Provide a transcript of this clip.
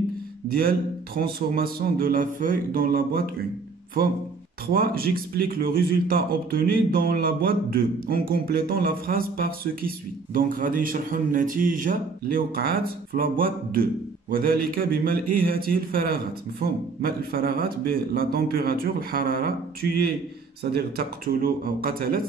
ديال transformation de la feuille dans la boîte 1. مفهوم؟ 3. J'explique le résultat obtenu dans la boîte 2 en complétant la phrase par ce qui suit. Donc غادي نشرحوا النتيجة اللي وقعات في la boîte 2 وذلك بملء هذه الفراغات. مفهوم؟ ملء الفراغات ب la température الحرارة، tuer c'est-à-dire تقتل أو قتلت.